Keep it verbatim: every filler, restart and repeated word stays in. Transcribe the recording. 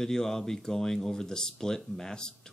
Video I'll be going over the split mask.